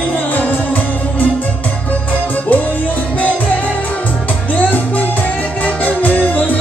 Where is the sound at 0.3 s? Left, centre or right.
Left.